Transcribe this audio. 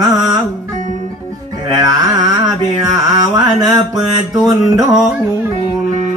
Labi awan petundong.